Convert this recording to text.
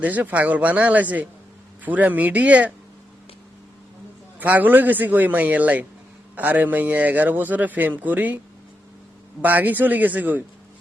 দেশে পাগল বানা লাইছে, পুরা মিডিয়া পাগল হয়ে গেছে গই মাইয়ের লাই। আরে মাইয়া 11 বছরে ফেম করি বাগি চলে গেছে গই।